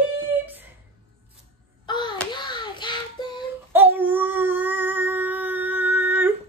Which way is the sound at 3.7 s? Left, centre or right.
Centre.